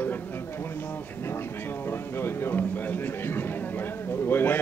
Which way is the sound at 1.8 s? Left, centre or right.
Left.